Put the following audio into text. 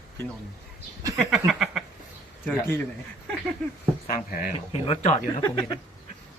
พี่นนท์ เจอที่อยู่ไหน สร้างแผลเหรอ เห็นรถจอดอยู่นะผมเห็น